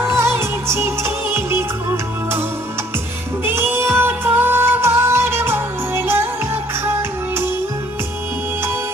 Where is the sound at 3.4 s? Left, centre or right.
Right.